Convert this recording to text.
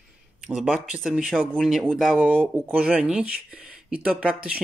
Zobaczcie, co mi się ogólnie udało ukorzenić. I to praktycznie.